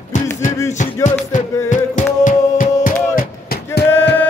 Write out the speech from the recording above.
Bizim için Göztepe'ye koy.